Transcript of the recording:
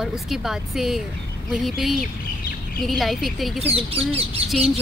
और उसके बाद से वहीं पे ही मेरी लाइफ एक तरीके से बिल्कुल चेंज।